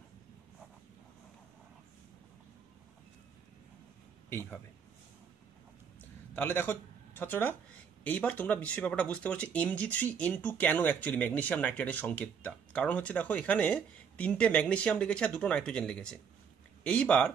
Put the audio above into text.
এইভাবে। তাহলে দেখো ছাত্ররা, এইবার তোমরা বিশ্ব ব্যাপারটা বুঝতে পারছো Mg3N2 কেন অ্যাকচুয়ালি ম্যাগনেসিয়াম নাইট্রাইডের সংকেতটা। কারণ হচ্ছে দেখো এখানে তিনটে ম্যাগনেসিয়াম লেগেছে আর দুটো নাইট্রোজেন লেগেছে। এইবার